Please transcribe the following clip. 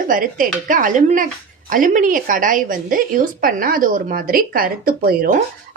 வறுத்தெடுக்க அலுமினிய கடாய் வந்து யூஸ் பண்ணால் அது ஒரு மாதிரி கருத்து போயிடும்.